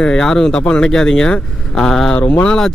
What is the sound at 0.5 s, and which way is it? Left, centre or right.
Speech, left.